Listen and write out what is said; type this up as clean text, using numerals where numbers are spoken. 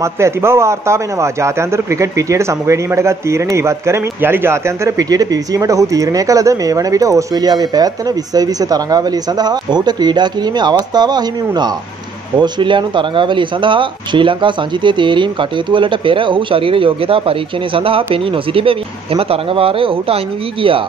සමත්ව ඇති බව වාර්තා වෙනවා. ජාත්‍යන්තර ක්‍රිකට් පිටියට සමුගැනීමට ගත් තීරණය ඉවත් කරමින් යලි ජාත්‍යන්තර පිටියට පිවිසීමට ඔහු තීරණය කළද මේ වන විට ඕස්ට්‍රේලියාවේ පැවැත්වෙන 20-20 තරඟාවලිය සඳහා ඔහුට ක්‍රීඩා කිරීමේ අවස්ථාව අහිමි වුණා. ඕස්ට්‍රේලියානු තරඟාවලිය සඳහා ශ්‍රී ලංකා සංචිතයේ තේරීම් කටයුතු වලට පෙර ඔහු ශරීර යෝග්‍යතා පරීක්ෂණය සඳහා පෙනී නොසිටි බැවින් එම තරඟ වාරය ඔහුට අහිමි වී ගියා.